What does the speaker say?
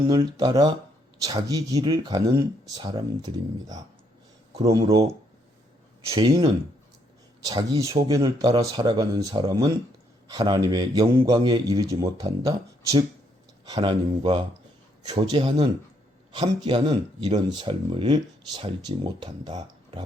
따라 자기 길을 가는 사람들입니다. 그러므로 죄인은 자기 소견을 따라 살아가는 사람은 하나님의 영광에 이르지 못한다. 즉 하나님과 교제하는, 함께하는 이런 삶을 살지 못한다.